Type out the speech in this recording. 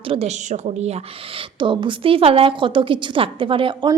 150 করিয়া। তো বুঝতেই পারায় কত কিছু থাকতে পারে।